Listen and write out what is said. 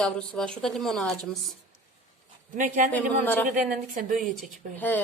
Yavrusu var. Şurada limon ağacımız. Demek ki anne Ben limonu çekirdeğinden diksen büyüyecek böyle. He.